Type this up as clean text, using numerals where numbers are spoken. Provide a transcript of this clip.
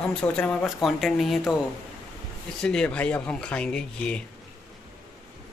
हम सोच रहे हैं हमारे पास कंटेंट नहीं है तो इसलिए भाई अब हम खाएंगे ये।